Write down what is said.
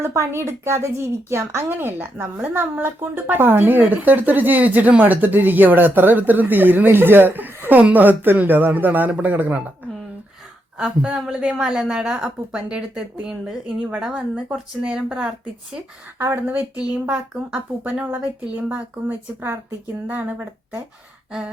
പണിയെടുക്കാതെ ജീവിക്കാം അങ്ങനെയല്ല, നമ്മൾ നമ്മളെ കൊണ്ട് പണി എടുത്തെടുത്തിട്ട് ജീവിച്ചിട്ട് മടുത്തിട്ടിരിക്കുക. ഇവിടെ എത്ര എടുത്തിട്ടും തീരുന്നില്ല, ഒന്നും എത്തുന്നില്ല. അതാണ് തണാനപ്പണം കിടക്കണ. അപ്പൊ നമ്മളിതേ മലനട അപ്പൂപ്പന്റെ അടുത്ത് എത്തിയിട്ടുണ്ട്. ഇനി ഇവിടെ വന്ന് കുറച്ചു നേരം പ്രാർത്ഥിച്ച് അവിടുന്ന് വെറ്റിലയും പാക്കും അപ്പൂപ്പനുള്ള വെറ്റിലയും പാക്കും വെച്ച് പ്രാർത്ഥിക്കുന്നതാണ് ഇവിടുത്തെ.